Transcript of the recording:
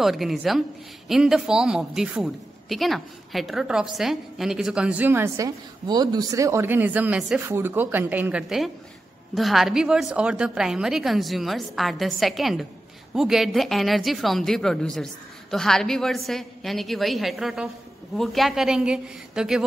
Organism in the form of the food. ठीक है ना, हेटेरोट्रॉफ्स है यानी कि जो कंज्यूमर्स है वो दूसरे ऑर्गेनिज्म में से फूड को कंटेन करते हैं। The herbivores और the primary consumers are the second who get the energy from the producers. तो हार्बीवर्स है यानी कि वही हेटेरोट्रॉफ, वो क्या करेंगे तो कि वो